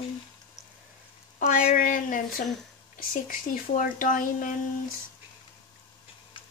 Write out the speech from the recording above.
Iron and some 64 diamonds.